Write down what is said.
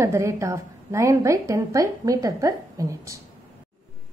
At the rate of 9 by 10 pi meter per minute.